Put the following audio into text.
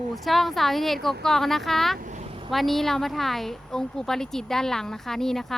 ช่องสาวอินเทจกกอกนะคะ วันนี้เรามาถ่ายองค์ปู่ปาริจิตด้านหลังนะคะนี่นะคะ